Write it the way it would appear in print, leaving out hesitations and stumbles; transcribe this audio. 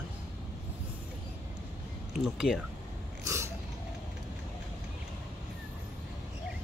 Nokia.